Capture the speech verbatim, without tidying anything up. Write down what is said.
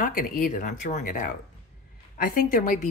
Not gonna eat it. I'm throwing it out. I think there might be